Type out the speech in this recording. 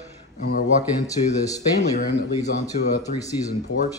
And we're walking into this family room that leads onto a three-season porch.